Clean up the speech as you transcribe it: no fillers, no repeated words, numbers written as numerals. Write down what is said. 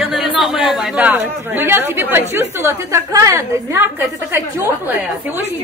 Ты новая, да. Но я тебе почувствовала, ты такая мягкая, ты такая теплая, ты очень.